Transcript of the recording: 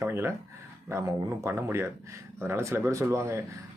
அவங்கள நாம் ஒன்றும் பண்ண முடியாது. அதனால் சில பேர் சொல்லுவாங்க,